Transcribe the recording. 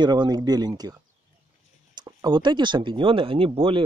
Беленьких. А вот эти шампиньоны, они более